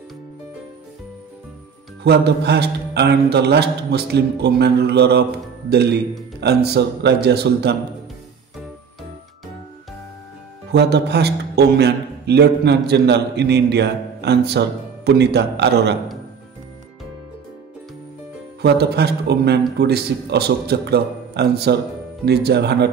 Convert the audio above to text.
Who was the first and the last Muslim woman ruler of Delhi? Answer, Razia Sultan. Who was the first woman Lieutenant General in India? Answer, Punita Arora. Who was the first woman to receive Ashok Chakra? Answer, Neerja Bhanot.